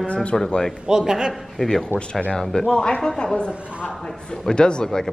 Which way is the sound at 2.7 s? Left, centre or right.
Left.